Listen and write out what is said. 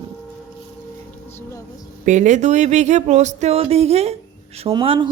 পেলে 2 বিঘে প্রস্থে ও দীঘে সমান।